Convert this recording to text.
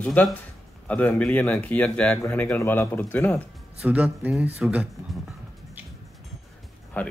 සුදත් අද මිලියන කීයක් ජයග්‍රහණය කරන්න බලාපොරොත්තු වෙනවද? සුදත් නෙවෙයි සුගත් මම. හරි.